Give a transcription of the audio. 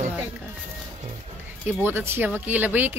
ये बहुत अच्छी है वकील है भाई।